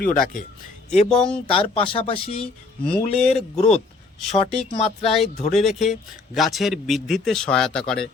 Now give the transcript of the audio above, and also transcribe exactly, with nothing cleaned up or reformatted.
রাখে এবং তার পাশাপাশি মূলের গ্রোথ সঠিক মাত্রায় ধরে রেখে গাছের বৃদ্ধিতে সহায়তা করে।